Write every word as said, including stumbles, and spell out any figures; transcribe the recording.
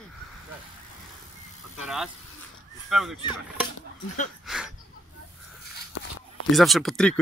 A teraz już pełny krzyżak. I zawsze po triku.